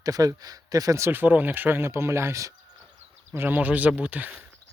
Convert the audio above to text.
Тифенсульфурон, якщо я не помиляюсь. Вже можу й забути.